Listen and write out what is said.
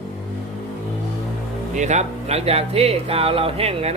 นี่ครับ หลังจากที่กาวเราแห้งแล้ว